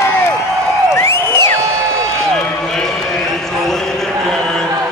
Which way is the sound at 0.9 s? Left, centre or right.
Left.